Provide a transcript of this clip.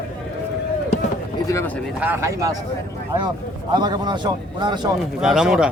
এই যে ব্যবসা হাই মাছ। আয় আয় বাঘা 1500, 1500। গাড়া মোড়া।